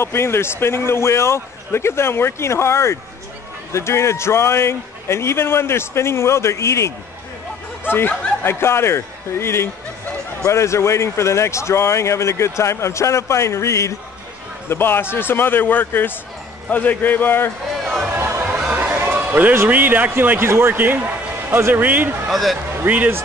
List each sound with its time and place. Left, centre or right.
0.0 s speech: left
7.8 s speech: left
14.7 s speech: left
17.8 s music: centre
18.1 s music: right
18.5 s music: right
18.9 s a sound: right
19.7 s a man's voice: right
21.8 s a man's voice: right
22.3 s speech: centre
22.8 s a man's voice: right